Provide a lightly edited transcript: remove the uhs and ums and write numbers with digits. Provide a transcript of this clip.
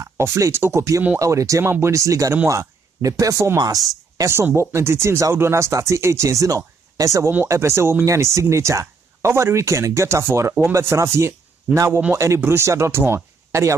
Of late okɔpie mu ɛwɔ the German Bundesliga no mu a, ne performance ɛsom bo, nti teams ahodoɔ no astart ɛkyɛnsi no ɛsɛ wɔn ɛpɛ sɛ wɔn nya ne signature. Over the weekend, Greuther Fürth wɔn bɛtena fie na wɔn ɛne Borussia Dortmund ɛde.